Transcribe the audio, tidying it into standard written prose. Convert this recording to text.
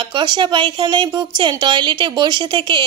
কষা পায়খানায় ভুগছেন, টয়লেটে বসে থেকে।